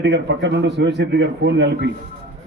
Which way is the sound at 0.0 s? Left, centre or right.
Right.